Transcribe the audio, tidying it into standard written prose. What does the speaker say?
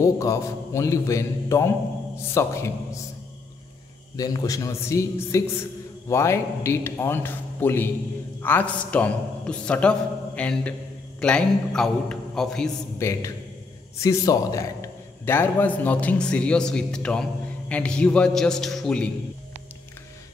Woke up only when Tom shook him. Then question number 6. Why did Aunt Polly ask Tom to shut up and climb out of his bed? She saw that there was nothing serious with Tom and he was just fooling.